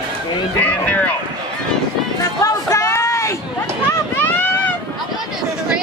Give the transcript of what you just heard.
And they're out. Let's go, Zay! Let's go, Ben!